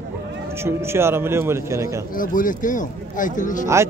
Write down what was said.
3,5 million bo'layotgan ekan. Yo'q, bo'layotgan yo'q. Aytilishi.